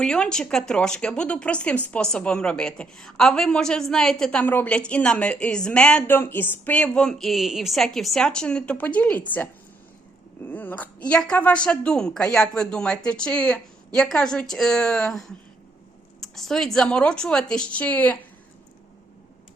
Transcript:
Бульйончика трошки, буду простим способом робити. А ви, може, знаєте, там роблять і з медом, і з пивом, і всякі всячини, то поділіться. Яка ваша думка, як ви думаєте, чи, як кажуть, стоїть заморочуватись, чи